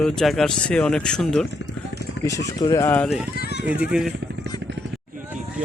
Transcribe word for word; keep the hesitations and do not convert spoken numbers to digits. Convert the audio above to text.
জায়গার চেয়ে অনেক সুন্দর, বিশেষ করে। আর এদিকে কি কি কি।